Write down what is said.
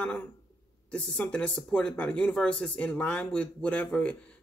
This is something that's supported by the universe. It's in line with whatever.